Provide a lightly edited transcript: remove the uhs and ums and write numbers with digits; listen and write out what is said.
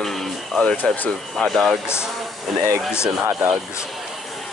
And other types of hot dogs and eggs and hot dogs.